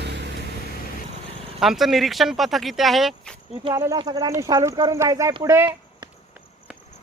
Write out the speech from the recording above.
आमचं निरीक्षण पथक इथे आहे. इथे आलेल्या सगळ्यांनी सॅल्यूट करून जायचं आहे पुढे.